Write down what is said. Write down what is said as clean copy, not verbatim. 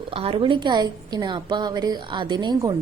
6 മണിക്കായിരിക്കണം. അപ്പോൾ അവർ അതിനെയും കൊണ്ട്.